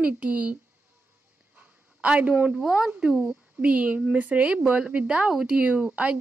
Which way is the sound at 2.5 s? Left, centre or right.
Centre.